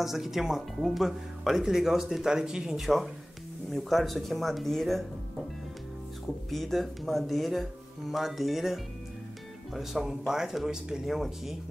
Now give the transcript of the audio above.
Aqui tem uma cuba. Olha que legal esse detalhe aqui, gente, ó. Meu cara, isso aqui é madeira esculpida, madeira, madeira. Olha só, um baita de um espelhão aqui.